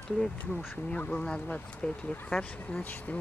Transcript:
Лет, муж у нее был на 25 лет старше, значит,